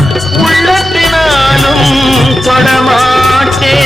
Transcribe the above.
உள்ளத்தினாலும் தொடமாட்டேன்.